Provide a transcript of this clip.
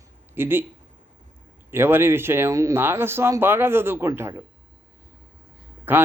ఇది ఎవరి విషయం? నాగస్వామి బాగా చదువుకుంటాడు. కానీ.